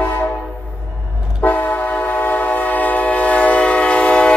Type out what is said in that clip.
(no speech)